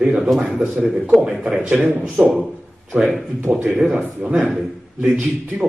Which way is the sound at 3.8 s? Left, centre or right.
Centre.